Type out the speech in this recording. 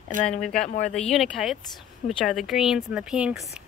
And then we've got more of the Unakite, which are the greens and the pinks.